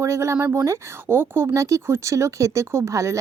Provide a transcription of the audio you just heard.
পড়ে গেলো আমার বোনের। ও খুব নাকি খুঁজছিল, খেতে খুব ভালো।